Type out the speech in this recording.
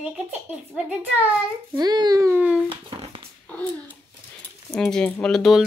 রেখেছে জল। যে বলো দোল।